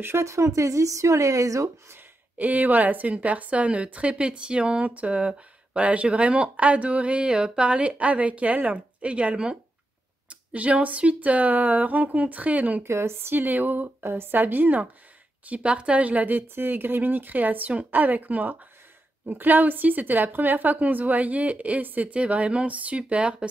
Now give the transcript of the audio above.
Chouette Fantasy sur les réseaux. Et voilà, c'est une personne très pétillante. Voilà, j'ai vraiment adoré parler avec elle également. J'ai ensuite rencontré donc Siléo Sabine qui partage la DT Grémini Création avec moi. Donc là aussi, c'était la première fois qu'on se voyait et c'était vraiment super parce